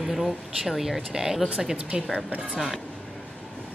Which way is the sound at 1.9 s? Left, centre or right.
Right.